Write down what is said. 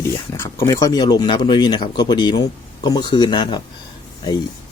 เดียนะครับ ก็ไม่ค่อยมีอารมณ์นะเพื่อนๆนะครับ ก็พอดีเมื่อคืนนะครับ ไอ